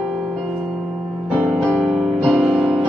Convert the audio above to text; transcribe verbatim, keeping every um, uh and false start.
(no speech)